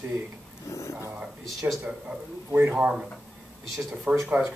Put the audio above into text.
It's just Wade Harmon. It's just a first-class.